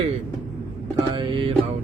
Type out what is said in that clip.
ไทยเรา